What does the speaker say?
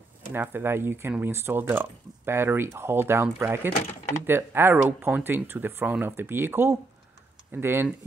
And after that, you can reinstall the battery hold down bracket with the arrow pointing to the front of the vehicle. And then